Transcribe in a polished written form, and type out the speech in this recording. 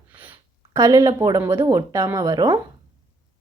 கல்லில் போடும்போது ஒட்டாமல் வரும்.